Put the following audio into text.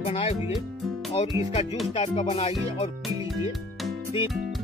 बनाए हुए और इसका जूस टाइप का बनाइए और पी लीजिए।